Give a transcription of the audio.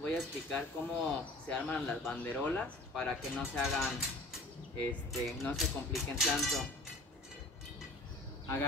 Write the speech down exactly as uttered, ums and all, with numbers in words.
Voy a explicar cómo se arman las banderolas para que no se hagan, este, no se compliquen tanto.